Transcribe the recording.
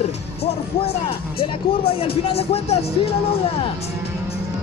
Por fuera de la curva y al final de cuentas sí lo logra.